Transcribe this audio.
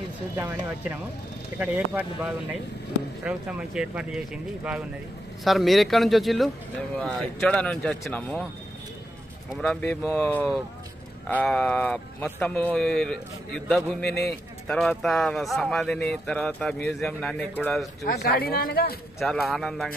చూద్దామని వచ్చినాము. ఇక్కడ ఏర్పాట్లు బాగున్నాయి, ప్రభుత్వం మంచి ఏర్పాట్లు చేసింది, బాగున్నది. సార్ మీరు ఎక్కడి నుంచి వచ్చిళ్ళు? మేము ఇచ్చోడ నుంచి వచ్చినాము. కొమరం భీము మొత్తము యుద్ధ భూమిని, తర్వాత సమాధిని, తర్వాత మ్యూజియం అన్ని కూడా చూసాము. చాలా ఆనందంగా.